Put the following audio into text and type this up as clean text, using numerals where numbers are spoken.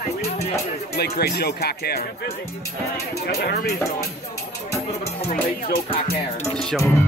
Late great Joe Cocker. Got the harmonies going. A little bit from the late Joe Cocker. Joe.